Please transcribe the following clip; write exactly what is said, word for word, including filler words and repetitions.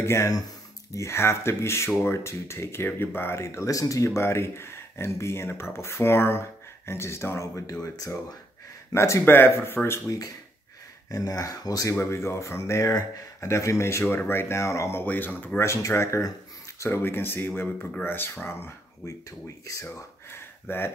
Again, you have to be sure to take care of your body, to listen to your body, and be in the proper form, and just don't overdo it. So not too bad for the first week, and uh, we'll see where we go from there. I definitely made sure to write down all my weights on the progression tracker so that we can see where we progress from week to week. So that